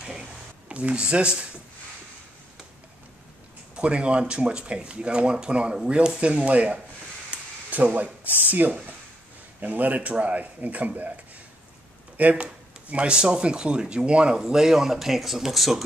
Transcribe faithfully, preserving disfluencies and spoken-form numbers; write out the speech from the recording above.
Paint. Resist putting on too much paint. You're gonna wanna put on a real thin layer to like seal it and let it dry and come back. It, myself included, you wanna lay on the paint 'cause it looks so good.